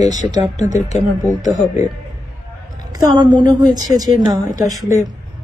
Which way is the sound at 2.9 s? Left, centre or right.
Centre.